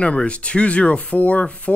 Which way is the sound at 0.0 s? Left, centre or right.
Left.